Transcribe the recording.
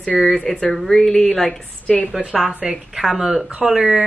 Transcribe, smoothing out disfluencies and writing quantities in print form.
It's a really like staple classic camel color.